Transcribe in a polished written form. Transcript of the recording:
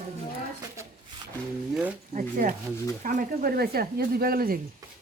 আচ্ছা, কাম একটা করে পাইছা, ইয়ে দুই ব্যাগ যাবি।